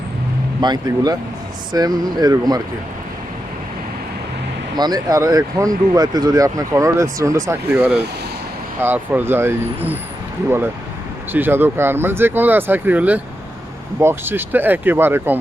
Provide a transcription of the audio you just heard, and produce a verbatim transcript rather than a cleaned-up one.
বাংতিগুলা same এরকম আর কি। মানে আর এখন দুবাইতে যদি আপনার কোনো রেস্টুরেন্টে চাকরি করেন, তারপর যাই কি বলে সীসা দোকান, মানে যে কোনো জায়গায় চাকরি করলে বকশিসটা একেবারে কম।